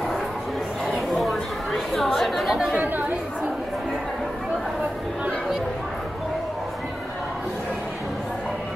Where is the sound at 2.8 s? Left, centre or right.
Right.